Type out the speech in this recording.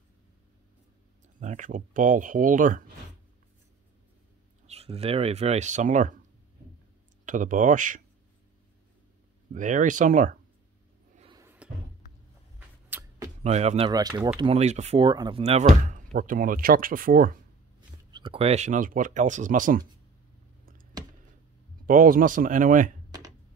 The actual ball holder is very, very similar to the Bosch. Very similar. Now, I've never actually worked on one of these before, and I've never worked on one of the chucks before. So the question is, what else is missing? Ball's missing anyway.